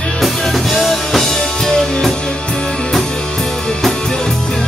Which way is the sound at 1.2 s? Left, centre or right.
Centre.